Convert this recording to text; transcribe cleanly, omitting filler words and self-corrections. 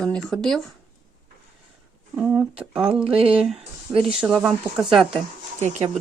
Не ходив. От, але вирішила вам показати, як я буду.